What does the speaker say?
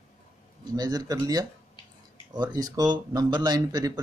Major कर लिया और इसको नंबर लाइन पे।